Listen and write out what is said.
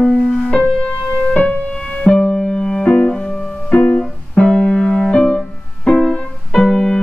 (no speech)